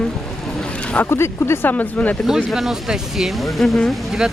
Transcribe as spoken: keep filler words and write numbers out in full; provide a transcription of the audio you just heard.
А куди, куди саме дзвонити? Куди ноль девяносто семь Угу.